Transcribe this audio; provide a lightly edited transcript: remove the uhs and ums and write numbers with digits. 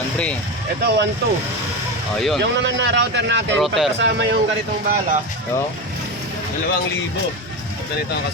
1-3. Ito, 1-2. Oh, yun. Yung naman na router natin, Router. pagkasama yung ganitong bala, Oh. 2,000. Ganito ang.